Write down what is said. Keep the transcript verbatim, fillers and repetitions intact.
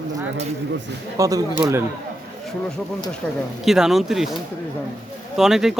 বিক্রি করছে। কত বিক্রি করলেন? ষোলোশো পঞ্চাশ টাকা। কি ধান? উনত্রিশ। উনত্রিশ ধান। তো অনেকটাই।